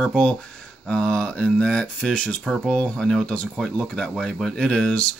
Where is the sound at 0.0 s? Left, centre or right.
Centre.